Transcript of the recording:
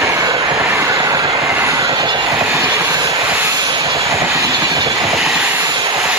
(no speech)